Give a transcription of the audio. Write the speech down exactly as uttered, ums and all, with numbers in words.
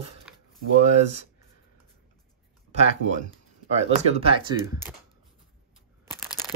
Was pack one. All right, let's go to pack two.